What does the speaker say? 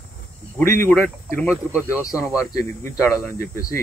గుడిని కూడా తిరుమల తిరుపతి దేవస్థానం వారిచే నిర్మించాలని చెప్పేసి.